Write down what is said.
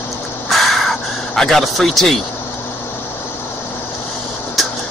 I got a free tea.